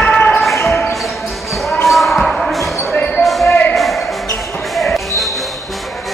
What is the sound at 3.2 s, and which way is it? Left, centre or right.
Basketball bounce, centre.